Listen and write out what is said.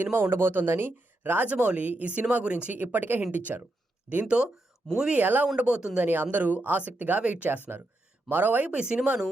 Cinema ఉండబోతోందని Rajamouli ఈ cinema గురించి ఇప్పటికే హింట్ ఇచ్చారు. దీంతో మూవీ ఎలా ఉండబోతుందని అందరూ ఆసక్తిగా వెయిట్ చేస్తున్నారు. మరోవైపు ఈ సినిమాను